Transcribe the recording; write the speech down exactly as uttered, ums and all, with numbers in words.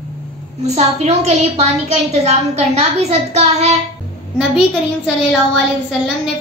मुसाफिरों के लिए पानी का इंतज़ाम करना भी सदका है। नबी करीम सल्लल्लाहु अलैहि वसल्लम ने।